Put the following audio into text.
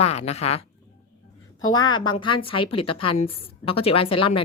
าทนะคะ เพราะว่าบางท่านใช้ผลิตภัณฑ์ดรจิวันเซรั่ม.